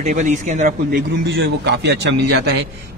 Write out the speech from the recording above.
इसके अंदर आपको लेग रूम भी जो है वो काफी अच्छा मिल जाता है।